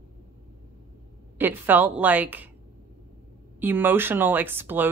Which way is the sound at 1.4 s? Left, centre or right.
Centre.